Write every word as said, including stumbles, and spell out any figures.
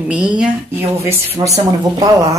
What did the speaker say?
Minha, e eu vou ver se final de semana eu vou pra lá.